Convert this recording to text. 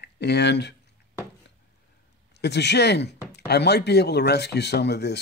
And it's a shame. I might be able to rescue some of this.